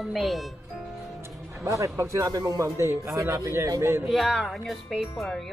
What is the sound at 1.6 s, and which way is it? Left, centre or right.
Speech, right.